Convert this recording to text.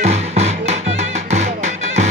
Eldiğimiz yoğun.